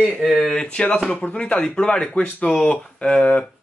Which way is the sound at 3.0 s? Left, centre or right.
Left.